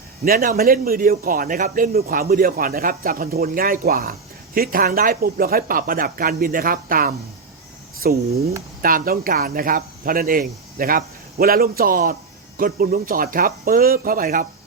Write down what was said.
แนะนำให้เล่นมือเดียวก่อนนะครับ เล่นมือขวามือเดียวก่อนนะครับ จะ control ง่ายกว่า ทิศทางได้ปุ๊บเราค่อยปรับระดับการบินนะครับ ตาม สูงตามต้องการนะครับเท่านั้นเองนะครับ เวลาลงจอดกดปุ่มลงจอดครับปึ๊บเข้าไปครับ